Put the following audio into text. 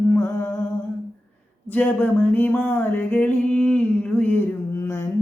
ജപമണിമാലകളിൽ ഉയരും.